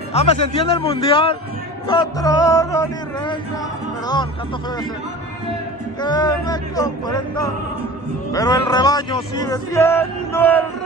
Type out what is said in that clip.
Ah, me sentí en el mundial. No trono ni reina. Perdón, canto feo ese. Que me comprenda. Pero el rebaño sigue siendo el